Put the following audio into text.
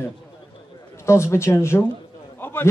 Kto zwyciężył?